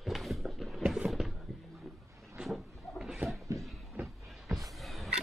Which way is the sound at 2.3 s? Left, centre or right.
Centre.